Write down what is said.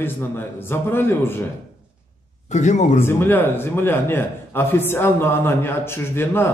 Признана, забрали уже. Каким образом? Земля, не, официально она не отчуждена.